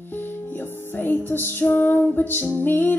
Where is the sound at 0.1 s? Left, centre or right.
Left.